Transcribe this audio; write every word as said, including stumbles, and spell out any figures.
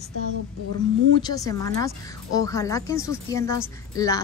Estado por muchas semanas. Ojalá que en sus tiendas la